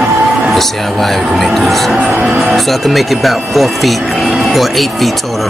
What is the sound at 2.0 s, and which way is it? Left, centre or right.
Music, right.